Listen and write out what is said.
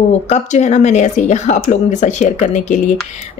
Cup जो है ना मैंने ऐसे यहाँ आप लोगों के साथ शेयर करने के लिए।